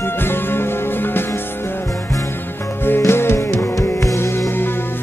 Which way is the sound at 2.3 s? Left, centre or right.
Left.